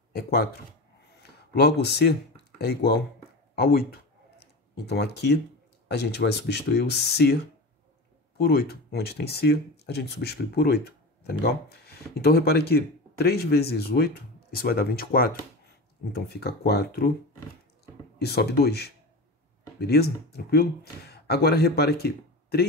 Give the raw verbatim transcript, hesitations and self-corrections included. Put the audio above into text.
É quatro. Logo, o C é igual a oito. Então, aqui a gente vai substituir o C por oito. Onde tem C, a gente substitui por oito. Tá legal? Então, repare que três vezes oito, isso vai dar vinte e quatro. Então, fica quatro e sobe dois. Beleza? Tranquilo? Agora, repare que três